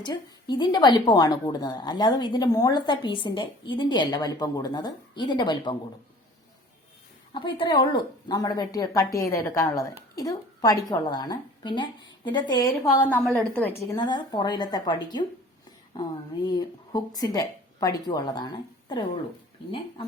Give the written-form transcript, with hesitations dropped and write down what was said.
ഇതിന്റെ വലിപ്പമാണ് കൂടുന്നത്, അല്ലാതെ ഇതിന്റെ മുകളിലത്തെ പീസിന്റെ ഇതിന്റെ അല്ല വലിപ്പം കൂടുന്നത്, ഇതിന്റെ വലിപ്പം കൂടും. അപ്പോൾ ഇത്രയേ ഉള്ളൂ നമ്മൾ വെട്ടി കട്ട് ചെയ്തെടുക്കാനുള്ളത്. ഇത് പടിക്കുള്ളതാണ്. പിന്നെ ഇതിന്റെ തേര് ഭാഗം നമ്മൾ എടുത്ത് വെച്ചിരിക്കുന്നത് പുറകിലത്തെ പടിക്കും ഈ ഹുക്സിന്റെ പടിക്കും ഉള്ളതാണ്. ഇത്രയേ ഉള്ളൂ. പിന്നെ.